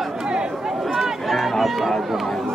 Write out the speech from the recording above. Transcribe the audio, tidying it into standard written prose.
And offside.